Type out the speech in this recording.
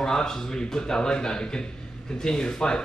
Options when you put that leg down. You can continue to fight.